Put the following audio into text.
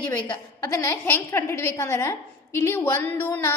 ತೆಗಿಬೇಕು. ಅದನ್ನು ಹೆಂಗೆ ಕಂಡುಹಿಡ್ಬೇಕಂದ್ರೆ ಇಲ್ಲಿ 1 4.